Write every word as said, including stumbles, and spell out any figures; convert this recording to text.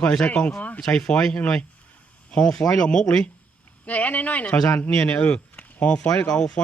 ค่อยใส่กล่องใส่ฟอยล์หน่อย ห่อฟอยล์เรามกเลย เลยอันน้อยๆนะ ชาวซันเนี่ยเนี่ยเออห่อฟอยล์แล้วก็เอาฟอยล์